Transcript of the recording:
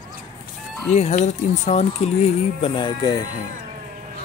ये हज़रत इंसान के लिए ही बनाए गए हैं।